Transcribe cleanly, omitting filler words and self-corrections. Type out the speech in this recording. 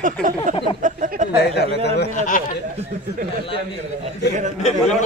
नाही झालं तर.